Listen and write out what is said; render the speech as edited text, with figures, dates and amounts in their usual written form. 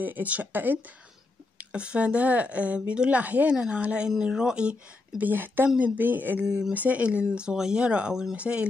اتشققت. فده بيدل أحيانا على ان الرائي بيهتم بالمسائل الصغيرة أو المسائل.